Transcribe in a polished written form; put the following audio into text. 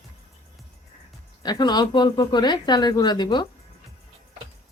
এখন অল্প অল্প করে চালের গুঁড়া দিব।